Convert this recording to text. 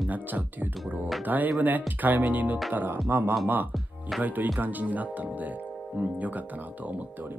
になっちゃうっていうところをだいぶね、控えめに塗ったら、まあまあまあ、意外といい感じになったので、うん、良かったなと思っております。